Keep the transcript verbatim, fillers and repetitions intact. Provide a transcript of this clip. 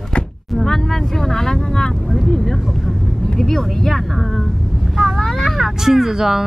妈，你妈，你替我拿来看看。我的比你的好看，你的比我的艳呢。嗯。姥姥的好看。亲子装。